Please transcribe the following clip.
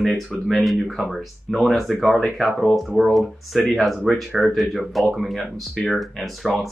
With many newcomers. Known as the garlic capital of the world, city has a rich heritage of welcoming atmosphere and strong